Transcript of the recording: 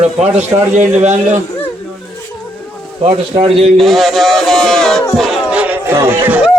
పాట స్టార్ట్ చేయండి, వ్యాన్లో పాట స్టార్ట్ చేయండి.